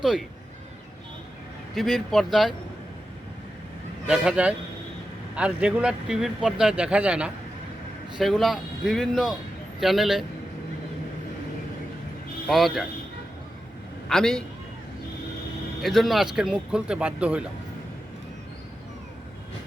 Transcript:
টিভির পর্দায় দেখা যায়, আর যেগুলা টিভির পর্দায় দেখা যায় না সেগুলা বিভিন্ন চ্যানেলে পাওয়া যায়। আমি এজন্য আজকের মুখ খুলতে বাধ্য হইলাম।